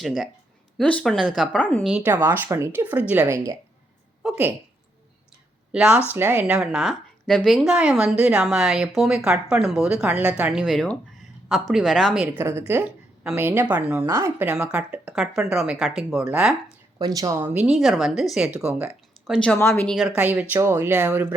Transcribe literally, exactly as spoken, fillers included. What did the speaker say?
Use பண்ணதுக்கப்புறம் நீட்டாக wash பண்ணிவிட்டு ஃப்ரிட்ஜில் வைங்க. ஓகே, லாஸ்ட்டில் என்ன பண்ணால், இந்த வெங்காயம் வந்து நாம் எப்போவுமே கட் பண்ணும்போது கண்ணில் தண்ணி வரும். அப்படி வராமல் இருக்கிறதுக்கு நம்ம என்ன பண்ணணுன்னா, இப்போ நம்ம கட் கட் பண்ணுறோமே கட்டிங் போர்டில் கொஞ்சம் வினிகர் வந்து சேர்த்துக்கோங்க. கொஞ்சமாக வினிகர் கை வச்சோ இல்லை ஒரு.